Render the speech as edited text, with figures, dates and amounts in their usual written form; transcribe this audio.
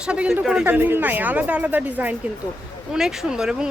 সাথে কিন্তু কোনোটা মিল নাই, আলাদা আলাদা ডিজাইন কিন্তু অনেক সুন্দর এবং।